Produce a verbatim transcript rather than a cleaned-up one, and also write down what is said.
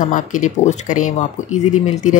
हम आपके लिए पोस्ट करें वो आपको ईज़िली मिलती रहे।